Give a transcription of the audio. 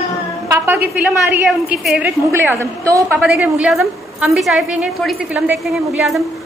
पापा की फिल्म आ रही है, उनकी फेवरेट मुगल आजम। तो पापा देख रहे हैं मुगल आजम, हम भी चाय पियेंगे, थोड़ी सी फिल्म देखेंगे मुगल आजम।